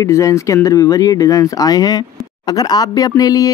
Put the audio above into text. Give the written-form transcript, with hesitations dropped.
Designs के अंदर viewer ये डिज़ाइंस आए हैं। अगर आप भी अपने लिए